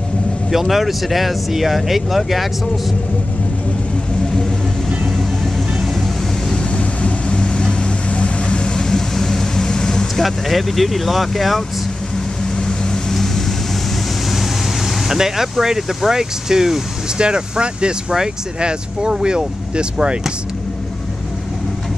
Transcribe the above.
If you'll notice, it has the 8 lug axles. It's got the heavy duty lockouts. And they upgraded the brakes to, instead of front disc brakes, it has four-wheel disc brakes.